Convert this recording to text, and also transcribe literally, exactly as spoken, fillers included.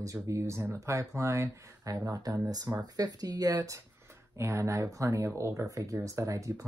These reviews in the pipeline. I have not done this Mark fifty yet, and I have plenty of older figures that I do plan.